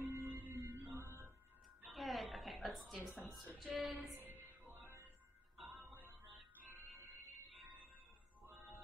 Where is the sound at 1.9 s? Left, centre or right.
Centre.